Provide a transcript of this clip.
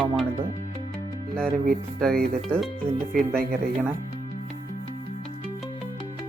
ഫാമാണിത്. എല്ലാവരും വീട്ടിൽ ട്രൈ ചെയ്തിട്ട് ഇതിന്റെ ഫീഡ്ബാക്ക് അറിയിക്കണേ.